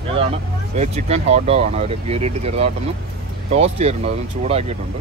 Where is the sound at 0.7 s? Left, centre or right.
Centre.